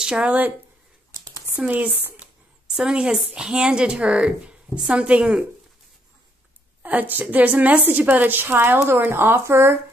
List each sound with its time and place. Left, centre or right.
0.0 s speech: centre
1.7 s a woman's voice: right
2.7 s a woman's voice: centre
6.8 s a woman's voice: right